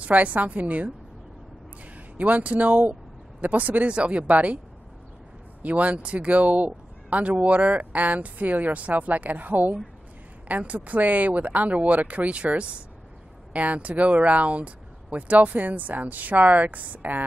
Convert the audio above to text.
Try something new. You want to know the possibilities of your body. You want to go underwater and feel yourself like at home and to play with underwater creatures and to go around with dolphins and sharks.